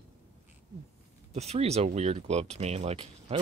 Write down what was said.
The 3 is a weird glove to me. Like, I